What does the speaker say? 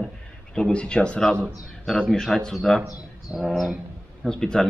Чтобы сейчас сразу размешать сюда специально.